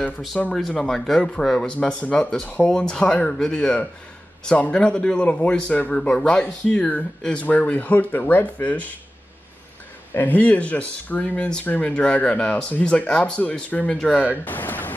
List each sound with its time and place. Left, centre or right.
0.5 s a man's voice: centre; by 2.7 s left
2.7 s a man's voice: centre
10.1 s a man's voice: left
14.4 s a sound: left